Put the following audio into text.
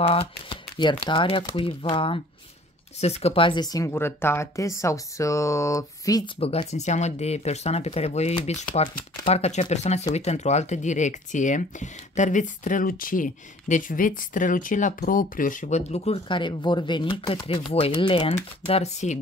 Iertarea cuiva, să scăpați de singurătate sau să fiți băgați în seamă de persoana pe care voi o iubiți și parcă acea persoană se uită într-o altă direcție, dar veți străluci. Deci veți străluci la propriu și văd lucruri care vor veni către voi, lent, dar sigur.